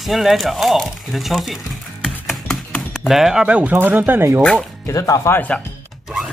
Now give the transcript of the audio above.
先来点奥，给它敲碎。来250毫升淡奶油，给它打发一下。